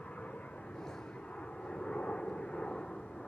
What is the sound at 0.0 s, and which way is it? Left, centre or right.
Vehicle, left.